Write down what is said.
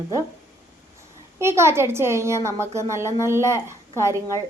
ഈ കാറ്റടിച്ച് കഴിഞ്ഞാൽ നമുക്ക് നല്ല നല്ല കാര്യങ്ങൾ.